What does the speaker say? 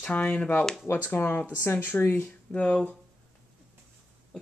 Tie-in about what's going on with the Sentry, though.